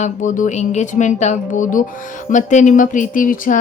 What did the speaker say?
ಆಗ್ಬೋದು, ಎಂಗೇಜ್ಮೆಂಟ್ ಆಗ್ಬೋದು, ಮತ್ತು ನಿಮ್ಮ ಪ್ರೀತಿ ವಿಚಾರ.